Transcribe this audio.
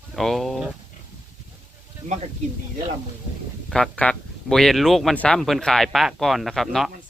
โอ้ มันก็กินดีได้ละมือ คักคักบ่เห็นลูกมันซ้ำเพิ่นขายปะก่อนนะครับเนาะ มัน